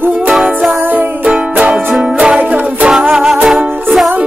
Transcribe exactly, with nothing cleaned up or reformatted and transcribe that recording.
หัวใจ เราจะลอยข้ามฟ้า สาม